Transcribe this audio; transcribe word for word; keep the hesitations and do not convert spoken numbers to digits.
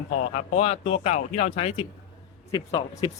พอครับ เพราะว่าตัวเก่าที่เราใช้ สิบ สิบสอง สิบ